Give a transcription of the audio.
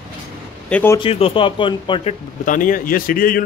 एक और चीज़ दोस्तों आपको इंपॉर्टेंट बतानी है, ये CDA unit.